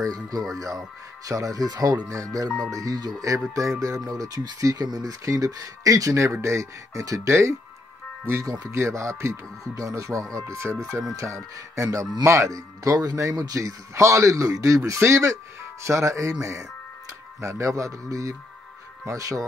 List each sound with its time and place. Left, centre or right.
0.0 s speech: right
3.3 s speech: right
7.2 s speech: right
8.7 s speech: right